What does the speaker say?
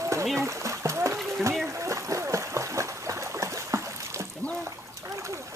Come here. Come here. Come on.